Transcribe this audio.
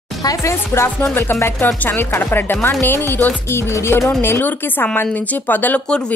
Hi friends, good afternoon, welcome back to our channel Kadapa Reddamma. నేను ఈరోజు ఈ వీడియోలో నెల్లూరుకి సంబంధించి పొదలకూరు.